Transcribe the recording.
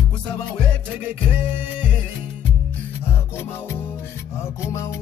Kusaba weetegeke, akomawo, akomawo.